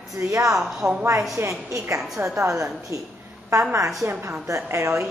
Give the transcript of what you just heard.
只要红外线一感测到人体，斑马线旁的 LED。